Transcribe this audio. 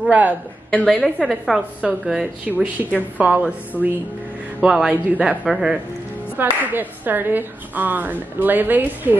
Rub. And Leilei said it felt so good. She wished she could fall asleep while I do that for her. About to get started on Leilei's hair.